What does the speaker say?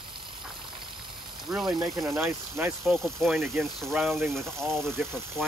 Really making a nice, nice focal point, again, surrounding with all the different plants.